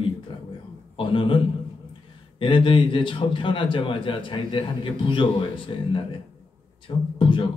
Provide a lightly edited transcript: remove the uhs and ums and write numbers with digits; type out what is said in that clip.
있더라고요. 언어는 얘네들이 이제 처음 태어나자마자 자기들이 하는 게 부족어였어요, 옛날에. 그렇죠? 부족어.